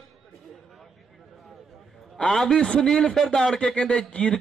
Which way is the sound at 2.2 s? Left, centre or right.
Centre.